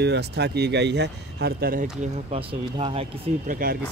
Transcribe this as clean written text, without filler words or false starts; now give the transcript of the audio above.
व्यवस्था की गई है, हर तरह की यहाँ पर सुविधा है, किसी भी प्रकार की।